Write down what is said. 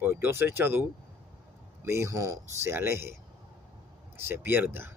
Por yo ser Shadú, mi hijo se aleje, se pierda.